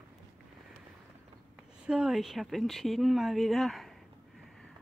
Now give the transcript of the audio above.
So, ich habe entschieden, mal wieder